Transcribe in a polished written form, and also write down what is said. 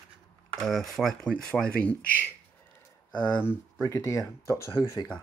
5.5 inch Brigadier Doctor Who figure.